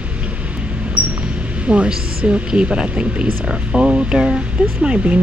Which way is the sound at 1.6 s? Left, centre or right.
Right.